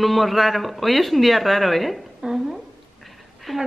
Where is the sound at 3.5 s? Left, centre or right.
Centre.